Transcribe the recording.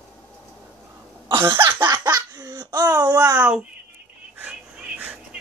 Oh, wow.